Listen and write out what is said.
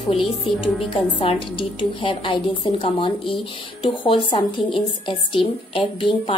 Fully, C. To be concerned, D. To have ideals in common, E. To hold something in esteem, F. Being part.